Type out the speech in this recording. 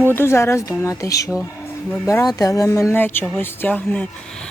Буду зараз думати, що вибирати, але мене чогось тягне.